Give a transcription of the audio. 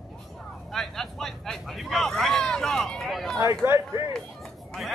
Hey, that's what. Hey, here we go. Great job. Hey, great pitch.